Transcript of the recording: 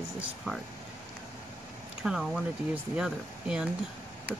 This part. Kind of wanted to use the other end, but